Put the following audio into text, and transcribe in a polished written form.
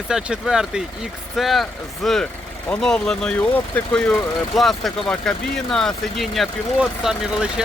54-й XC з оновленою оптикою, пластикова кабіна, сидіння пілот, самі величезні.